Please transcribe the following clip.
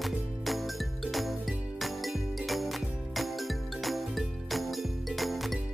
(no speech)